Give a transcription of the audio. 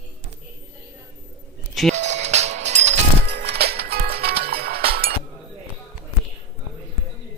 Ci.